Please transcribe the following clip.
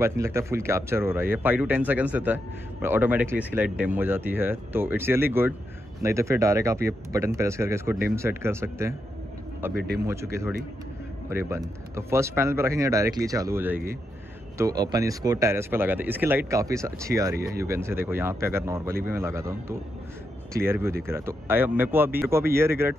बात नहीं लगता फुल कैप्चर हो रहा है। ये 5 to 10 seconds देता है, बट ऑटोमेटिकली इसकी लाइट डिम हो जाती है, तो it's really good. नहीं तो फिर डायरेक्ट आप ये बटन प्रेस करके इसको डिम सेट कर सकते हैं। अब ये डिम हो चुकी है थोड़ी और ये बंद। तो फर्स्ट पैनल पर रखेंगे, डायरेक्टली चालू हो जाएगी। तो अपन इसको टेरेस पर लगाते हैं। इसकी लाइट काफ़ी अच्छी आ रही है, you can say. देखो यहाँ पे अगर नॉर्मली भी मैं लगाता हूँ तो क्लियर व्यू दिख रहा है। तो मेरे को अभी ये रिग्रेट।